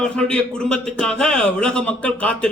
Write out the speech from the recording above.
அவர்களுடைய குடும்பத்துக்காக உலக மக்கள் காத்து.